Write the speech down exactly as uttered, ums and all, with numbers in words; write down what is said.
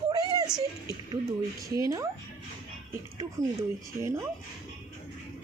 পড়ে গেছে। একটু দই খেয়ে নাও, একটুখানি দই খেয়ে নাও।